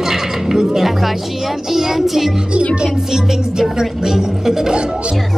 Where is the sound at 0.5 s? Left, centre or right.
Right.